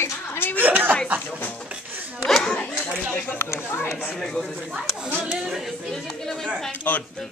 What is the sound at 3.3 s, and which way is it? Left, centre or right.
Speech, left.